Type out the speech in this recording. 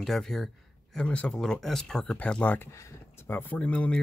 Dev here. I have myself a little S. Parker padlock. It's about 40 millimeters.